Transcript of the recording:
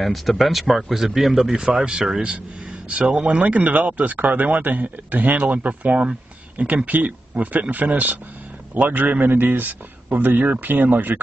And the benchmark was the BMW 5 Series. So when Lincoln developed this car, they wanted to handle and perform and compete with fit and finish, luxury amenities with the European luxury.